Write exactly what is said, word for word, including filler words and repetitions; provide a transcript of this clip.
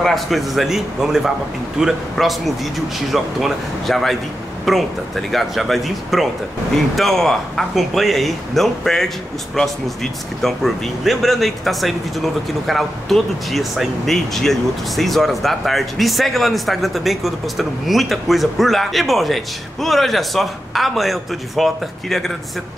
As coisas ali, vamos levar pra pintura. Próximo vídeo, X J já vai vir pronta, tá ligado? Já vai vir pronta. Então, ó, acompanha aí, não perde os próximos vídeos que estão por vir. Lembrando aí que tá saindo vídeo novo aqui no canal todo dia, sai meio-dia e outro seis horas da tarde. Me segue lá no Instagram também, que eu tô postando muita coisa por lá. E bom, gente, por hoje é só. Amanhã eu tô de volta. Queria agradecer